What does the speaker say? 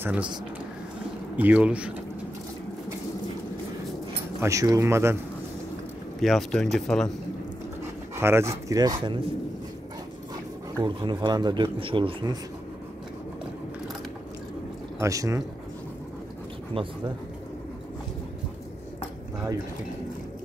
İyi olur. Aşı vurmadan bir hafta önce falan parazit girerseniz kurtunu falan da dökmüş olursunuz. Aşının tutması da daha yüksek.